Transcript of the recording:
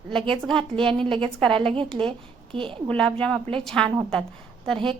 लगेच घातले आणि लगेच करायला घेतले की गुलाबजाम आपले छान होतात. तर हे.